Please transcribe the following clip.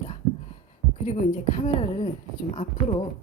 그리고 이제 카메라를 좀 앞으로.